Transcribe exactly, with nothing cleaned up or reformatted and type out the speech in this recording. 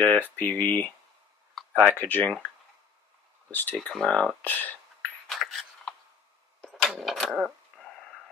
F P V packaging. Let's take them out.